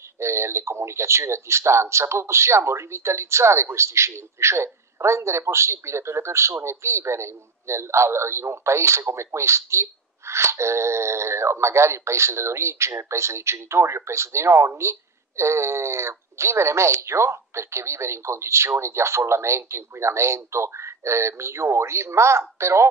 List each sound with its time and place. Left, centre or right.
0.2 s speech: right